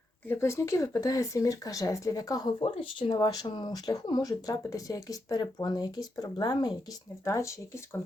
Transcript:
Для близнюків випадає семірка жезлів, яка говорить, що на вашому шляху можуть трапитися якісь перепони, якісь проблеми, якісь невдачі, якісь конфлікти.